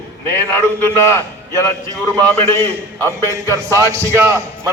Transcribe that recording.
నేను అడుగుతున్నా, ఇలా చిగురు మామిడి అంబేద్కర్ సాక్షిగా.